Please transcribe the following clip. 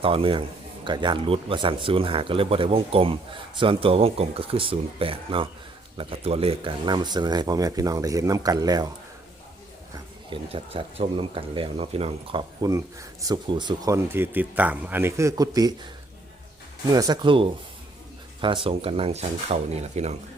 ต่อเนื่องก็ย่านหลุดว่าสั่น05ก็เลยบ่ได้วงกลม ส่วนตัววงกลมก็คือ 08 เนาะแล้วก็ตัวเลขการนำเสนอให้พ่อแม่พี่น้องได้เห็นน้ำกันแล้ว ครับเห็นชัดๆชมน้ำกันแล้วเนาะพี่น้องขอบคุณสุผู้สุคนที่ติดตาม อันนี้คือกุฏิ เมื่อสักครู่ พระสงฆ์กันนั่งชั้นเข่านี่แหละพี่น้อง